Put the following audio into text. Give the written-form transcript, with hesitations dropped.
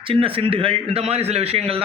சின்ன சிண்டுகள், இந்த மாதிரி சில விஷயங்கள்.